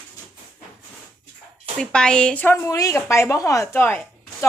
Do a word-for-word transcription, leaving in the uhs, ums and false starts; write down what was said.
สิไปชลบุรีกับไปบ่หอดจ่อย